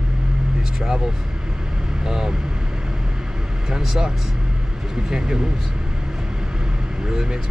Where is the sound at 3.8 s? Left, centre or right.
Centre.